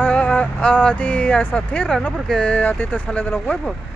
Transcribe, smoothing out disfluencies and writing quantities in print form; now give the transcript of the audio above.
a ti a esas tierras, ¿no? Porque a ti te sale de los huevos.